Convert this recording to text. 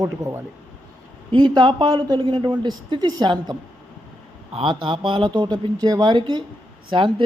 పోగొట్టుకోవాలి. ఈ తాపాలు తొలగినటువంటి స్థితి శాంతం. ఆ తాపాలతో తపించే వారికి శాంతి.